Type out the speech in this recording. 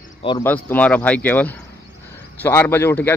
और बस तुम्हारा भाई केवल 4 बजे उठ गया।